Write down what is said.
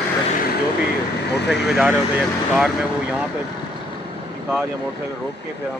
जो भी मोटरसाइकिल पे जा रहे होते हैं या कार में, वो यहाँ पे अपनी कार या मोटरसाइकिल रोक के फिर हम।